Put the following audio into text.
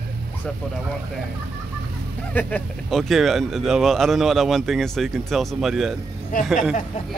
Except for that one thing. Okay, well, I don't know what that one thing is, so you can tell somebody that.